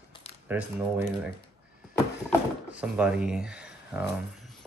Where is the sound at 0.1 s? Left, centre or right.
Left.